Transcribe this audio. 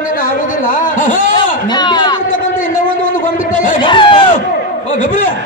ಆಗುದಿಲ್ಲ. ನಂದಿಯಾಗಿರ್ತಕ್ಕಂಥ ಇನ್ನೂ ಒಂದು ಗೊಂಬೆ. ಗಬ್ರಿ.